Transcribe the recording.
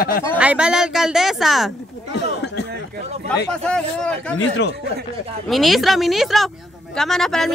Ahí va la alcaldesa. Hey, ministro. Ministro, ministro. Cámara para el